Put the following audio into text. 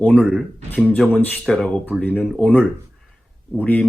오늘 김정은 시대라고 불리는 오늘 우리